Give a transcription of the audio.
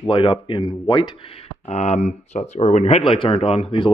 light up in white. Or when your headlights aren't on, these will